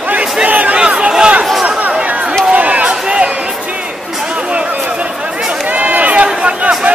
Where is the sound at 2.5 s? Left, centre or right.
Right.